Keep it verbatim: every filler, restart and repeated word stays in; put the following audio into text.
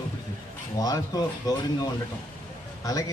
వాళ్ళతో గౌరవంగా ఉండటం, అలాగే.